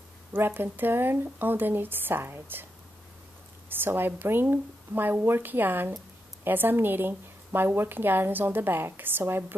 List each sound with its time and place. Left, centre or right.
0.3 s a woman's voice: right
3.6 s a woman's voice: right